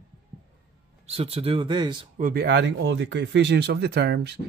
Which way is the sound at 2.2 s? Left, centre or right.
Right.